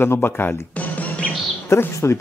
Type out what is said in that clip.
Διπλανό μπακάλι. Τρέχει στο